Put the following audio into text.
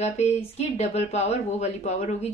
पे इसकी double power वो वाली पावर होगी।